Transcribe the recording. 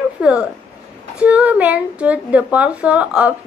Field. Two men took the parcel of.